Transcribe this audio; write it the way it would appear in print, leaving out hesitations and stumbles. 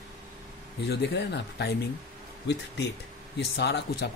ये जो देख रहे हैं ना आप timing with date, ये सारा कुछ आपको।